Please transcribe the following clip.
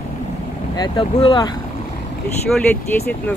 Это было еще лет 10 назад.